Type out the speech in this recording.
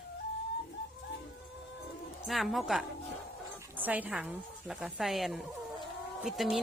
น้ำเขากะ ใส่ถังแล้วก็ใส่อัน วิตามิน